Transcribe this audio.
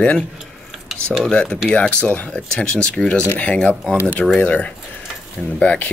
In so that the biaxle tension screw doesn't hang up on the derailleur. In the back